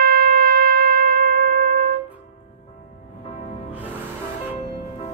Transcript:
(no speech)